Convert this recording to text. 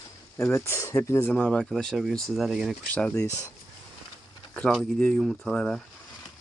Evet, hepinize merhaba arkadaşlar. Bugün sizlerle gene kuşlardayız. Kral gidiyor yumurtalara.